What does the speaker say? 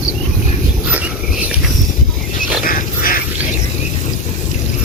(no speech)